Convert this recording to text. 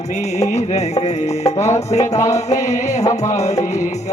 कमी रह गई। पात्रता में हमारी।